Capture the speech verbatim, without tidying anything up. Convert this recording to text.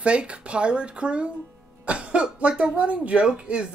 Fake pirate crew? Like, the running joke is